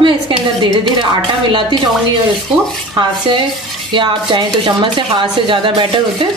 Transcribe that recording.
मैं इसके अंदर धीरे धीरे आटा मिलाती जाऊंगी और इसको हाथ से या आप चाहें तो चम्मच से, हाथ से ज़्यादा बेटर होते हैं।